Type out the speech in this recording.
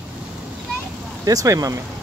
This way, mommy.